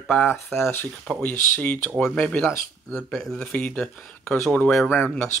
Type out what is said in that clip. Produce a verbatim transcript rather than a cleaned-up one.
Bath there, so you can put all your seeds, or maybe that's the bit of the feeder goes all the way around, I